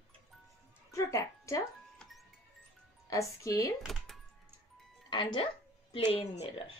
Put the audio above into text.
protector, a scale and a plane mirror.